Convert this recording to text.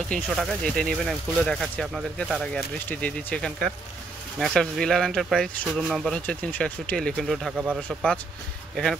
300 টাকা, যেটা নেবেন আমি খুলে দেখাচ্ছি আপনাদেরকে। তার আগে অ্যাড্রেসটি দিয়ে দিচ্ছি এখানকার। Messrs Bilal enterprise, showroom number হচ্ছে 361, এলিফেন্ট রোড, ঢাকা 1205। এখানে।